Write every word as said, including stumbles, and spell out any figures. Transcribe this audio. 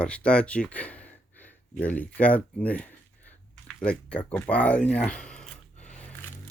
Warsztacik delikatny, lekka kopalnia.